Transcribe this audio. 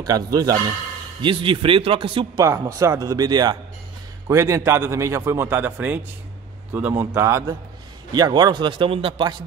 Dos dois lados, né? Disco de freio troca-se o par, moçada, do BDA. Correia dentada também já foi montada à frente, toda montada. E agora, moçada, nós estamos na parte.